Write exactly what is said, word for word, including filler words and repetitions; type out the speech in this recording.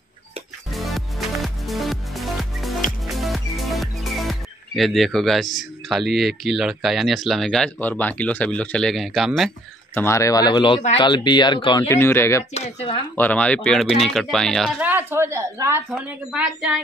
ये देखो गाइस, खाली एक ही लड़का यानी असलम है गाइस, और बाकी लोग सभी लोग चले गए हैं काम में। तो हमारे वाला व्लॉग कल भी यार कंटिन्यू रहेगा और हमारे पेड़ भी नहीं कट पाए यार। रात हो रात होने के बाद जाएंगे।